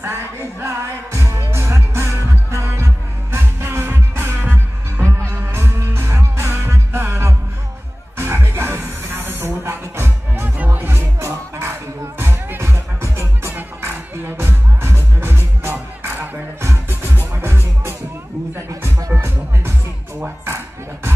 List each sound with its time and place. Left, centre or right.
0.0 s music: right
18.9 s music: right
20.4 s a sound: right